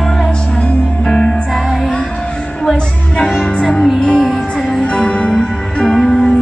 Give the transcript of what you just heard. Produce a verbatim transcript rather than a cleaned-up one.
และฉันอุ่นใจ ว่าฉันนั้นจะมีเธออยู่ตรง